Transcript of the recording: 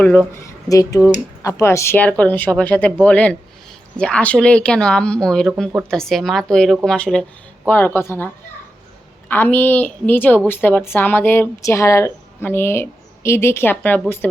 বললো যে একটু আপা শেয়ার করেন, সবার সাথে বলেন যে আসলে কেন আম্মু এরকম করতেছে, মা তো এরকম আসলে করার কথা না। আমি নিজেও বুঝতে পারছি, আমাদের চেহারার মানে এই দেখে আপনারা বুঝতে।